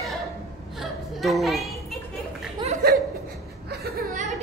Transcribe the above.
तो।